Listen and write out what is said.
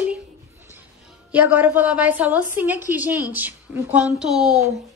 E agora eu vou lavar essa loucinha aqui, gente. Enquanto